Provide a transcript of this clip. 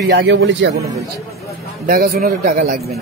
আগেও বলেছি, এখনো বলছি, দেখাশোনার টাকা লাগবে না।